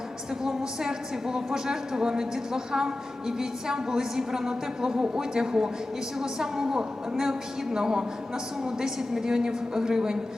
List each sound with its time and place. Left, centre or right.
0.4 s a woman's voice: centre